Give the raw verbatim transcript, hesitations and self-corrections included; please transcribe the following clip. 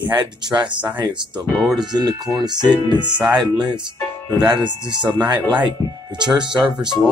Had to try science. The Lord is in the corner sitting in silence. No, that is just a night light. The church service won't.